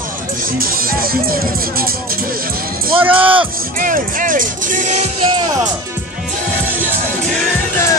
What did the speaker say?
What up? Hey, hey, get in there! Get in there!